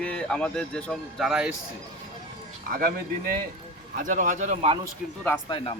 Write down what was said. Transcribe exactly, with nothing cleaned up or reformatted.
আমাদের যেসব যারা এসছে, আগামী দিনে হাজারো হাজারো মানুষ কিন্তু রাস্তায় নামবে।